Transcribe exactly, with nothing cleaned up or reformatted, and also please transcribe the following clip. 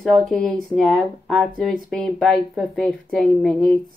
Like it is now after it's been baked for fifteen minutes.